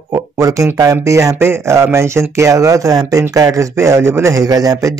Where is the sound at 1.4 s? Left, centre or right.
Right.